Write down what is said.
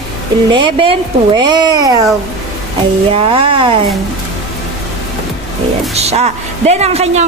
11, 12. Ayan. Ayan siya. Then, ang kanyang